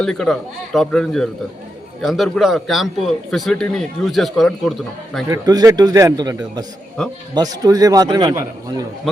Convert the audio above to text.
ఇక్కడ టాప్ చేయడం జరుగుతుంది. అందరు కూడా క్యాంప్ ఫెసిలిటీని యూజ్ చేసుకోవాలని కోరుతున్నాం. Thank you. Tuesday అంటున్నారంట bus. Bus Tuesday మాత్రమే అంటున్నారు, మంగళవారం.